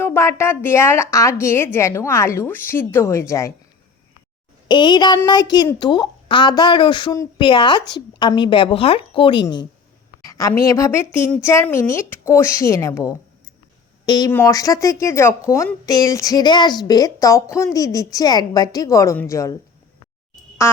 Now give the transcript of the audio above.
বাটা দেওয়ার আগে যেন আলু সিদ্ধ হয়ে যায়। এই রান্নায় কিন্তু আদা, রসুন, পেঁয়াজ আমি ব্যবহার করিনি। আমি এভাবে 3-4 মিনিট কষিয়ে নেব। এই মশলা থেকে যখন তেল ছেড়ে আসবে তখন দিয়ে দিচ্ছি এক বাটি গরম জল।